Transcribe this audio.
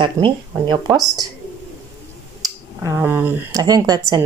Tag me on your post. I think that's enough.